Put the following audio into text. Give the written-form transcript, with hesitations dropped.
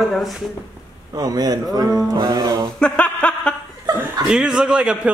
That was good. Oh man, fucking tornado. You just look like a